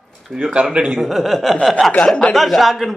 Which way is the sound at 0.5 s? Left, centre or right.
Right.